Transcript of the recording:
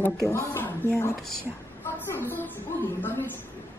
깨웠어. 미안해, 크시야. 같이 웃어주고 농담해주고.